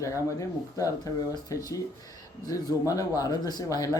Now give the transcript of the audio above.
जगामध्ये मुक्त अर्थव्यवस्थेची जे जोमानं वारं जसे व्हायला.